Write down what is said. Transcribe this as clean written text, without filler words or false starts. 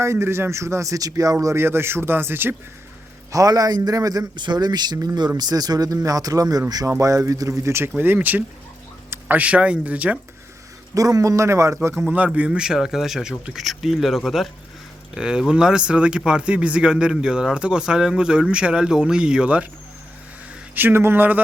İndireceğim şuradan seçip yavruları ya da şuradan seçip. Hala indiremedim. Söylemiştim, bilmiyorum size söyledim mi hatırlamıyorum şu an, bayağı video çekmediğim için. Aşağı indireceğim. Durum bundan ibaret. Bakın bunlar büyümüşler arkadaşlar. Çok da küçük değiller o kadar. Bunları sıradaki partiyi bizi gönderin diyorlar. Artık o salyangoz ölmüş herhalde, onu yiyorlar. Şimdi bunları da